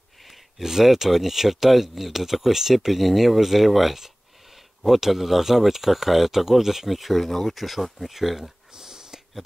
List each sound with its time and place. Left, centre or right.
0.6 s speech: centre
6.9 s speech: centre
8.7 s a sound: right